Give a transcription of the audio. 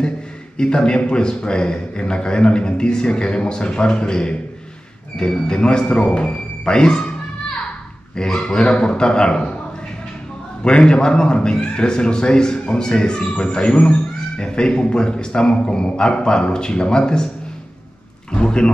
Y también pues en la cadena alimenticia queremos ser parte de nuestro país, poder aportar algo. Pueden llamarnos al 2306-1151. En Facebook pues estamos como ACPA Los Chilamates. Búsquenos.